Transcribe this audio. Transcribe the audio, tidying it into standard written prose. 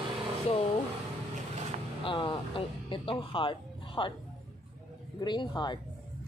So, itong heart, green heart.